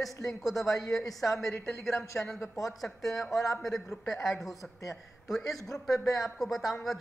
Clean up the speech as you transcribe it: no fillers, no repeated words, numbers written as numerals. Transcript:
इस लिंक को दबाइए, इससे आप मेरे टेलीग्राम चैनल पे पहुंच सकते हैं और आप मेरे ग्रुप पे ऐड हो सकते हैं। तो इस ग्रुप पे मैं आपको बताऊंगा।